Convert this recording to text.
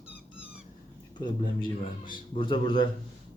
Bir problemci varmış. Burada.